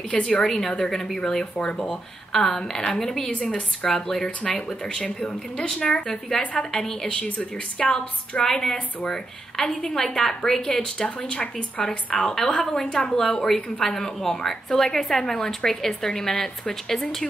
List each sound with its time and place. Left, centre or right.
0.1 s a woman's voice: left
0.5 s a woman's voice: centre
5.8 s a woman's voice: left
6.8 s a woman's voice: centre
7.3 s a woman's voice: left
9.0 s a woman's voice: centre